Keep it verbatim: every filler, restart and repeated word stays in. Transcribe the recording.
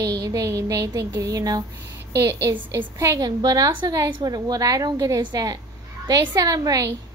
They, they think, you know, it is it's pagan. But also, guys, what, what I don't get is that they celebrate.